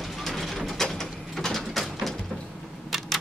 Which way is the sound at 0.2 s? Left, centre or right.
Centre.